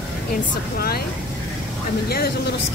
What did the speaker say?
In supply. I mean, yeah, there's a little